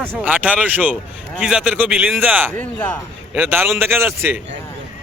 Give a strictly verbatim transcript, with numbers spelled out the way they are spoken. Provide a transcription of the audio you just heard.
আঠারোশো। কি জাতের কপি? লিনজা। এটা দারুণ দেখা যাচ্ছে।